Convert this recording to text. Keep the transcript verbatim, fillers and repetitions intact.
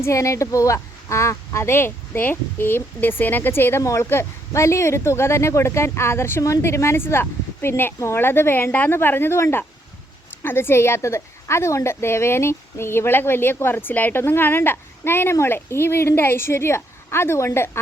ചെയ്യാനായിട്ട് പോവുക. ആ അതെ, ദേ ഈ ഡിസൈനൊക്കെ ചെയ്ത മോൾക്ക് വലിയൊരു തുക തന്നെ കൊടുക്കാൻ ആദർശമോൻ തീരുമാനിച്ചതാ. പിന്നെ മോളത് വേണ്ടാന്ന് പറഞ്ഞതുകൊണ്ടാ അത് ചെയ്യാത്തത്. അതുകൊണ്ട് ദേവയാനി, നീ ഇവളെ വലിയ കുറച്ചിലായിട്ടൊന്നും കാണണ്ട. നയന മോളെ ഈ വീടിന്റെ ഐശ്വര്യമാണ്. അതുകൊണ്ട്.